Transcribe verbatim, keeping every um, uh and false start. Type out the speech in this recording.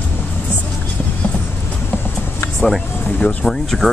Funny, the U S Marines are great.